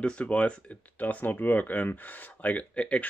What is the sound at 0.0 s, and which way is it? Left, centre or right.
Speech, left.